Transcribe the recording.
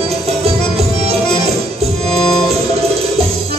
(no speech)